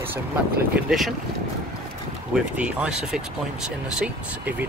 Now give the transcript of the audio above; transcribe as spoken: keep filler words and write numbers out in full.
It's in immaculate condition with the Isofix points in the seats. If you